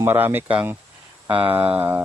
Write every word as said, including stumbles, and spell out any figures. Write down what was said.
Marami kang uh,